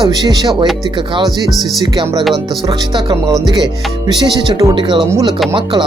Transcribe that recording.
ವಿಶೇಷ ವೈಯಕ್ತಿಕ ಕಾಳಜಿ, ಸಿಸಿ ಕ್ಯಾಮೆರಾಗಳಂಥ ಸುರಕ್ಷತಾ ಕ್ರಮಗಳೊಂದಿಗೆ ವಿಶೇಷ ಚಟುವಟಿಕೆಗಳ ಮೂಲಕ ಮಕ್ಕಳ.